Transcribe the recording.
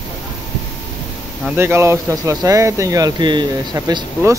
Nanti kalau sudah selesai tinggal di servis plus.